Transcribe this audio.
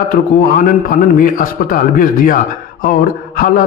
छात्र को आनन फानन में अस्पताल भेज दिया और हालात।